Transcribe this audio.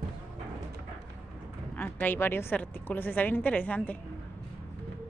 Acá hay varios artículos, está bien interesante.